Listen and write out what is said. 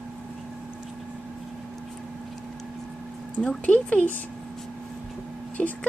No teethies. Just